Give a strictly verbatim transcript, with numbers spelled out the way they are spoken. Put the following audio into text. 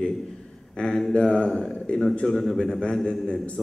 And, uh, you know, children have been abandoned and so.